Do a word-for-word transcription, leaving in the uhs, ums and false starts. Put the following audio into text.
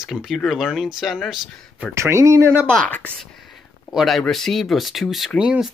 Computer Learning Centers for training in a box. What I received was two screens.